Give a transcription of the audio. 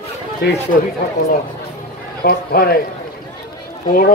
সেই শ্বহীদসকলক শ্ৰদ্ধাৰে।